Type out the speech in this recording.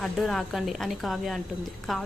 అడ్డు రాకండి అని కావ్య అంటుంది.